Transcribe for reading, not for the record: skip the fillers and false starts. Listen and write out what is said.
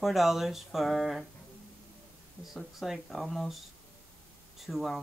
$4 for, this looks like almost 2 ounces.